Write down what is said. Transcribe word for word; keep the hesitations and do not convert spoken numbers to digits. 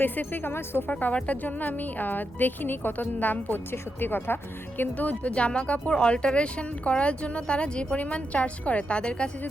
Specific আমার সোফার কাভারটার জন্য আমি দেখিনি কত দাম পড়ছে সত্যি কথা, কিন্তু জামা কাপড় অল্টারেশন করার জন্য তারা যে পরিমাণ চার্জ করে, তাদের কাছে।